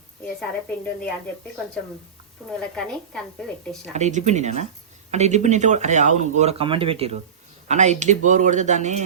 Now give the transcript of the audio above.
ఇక సరే పిండి ఉంది అని చెప్పి కొంచెం పునుగులకని కలిపి పెట్టేసిన. అంటే ఇడ్లీ పిండినేనా? అంటే ఇడ్లీ పిండి ఎట్లా అరే అవును, గోర కమెంట్ పెట్టిరు అన్న, ఇడ్లీ బోర్ కొడితే దాన్ని.